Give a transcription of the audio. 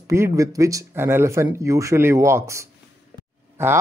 Speed with which an elephant usually walks.